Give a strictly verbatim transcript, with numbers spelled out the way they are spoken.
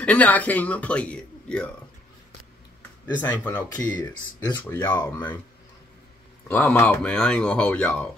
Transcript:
And now I can't even play it. Yeah. This ain't for no kids. This for y'all, man. Well, I'm out, man. I ain't gonna hold y'all.